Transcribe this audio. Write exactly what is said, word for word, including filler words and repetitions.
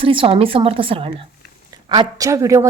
श्री स्वामी समर्थ सर्वांना. आजच्या व्हिडिओ.